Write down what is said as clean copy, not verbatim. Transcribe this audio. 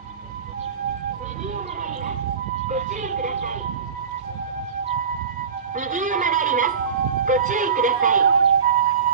右へ曲がります。ご注意ください。右へ曲がります。ご注意ください。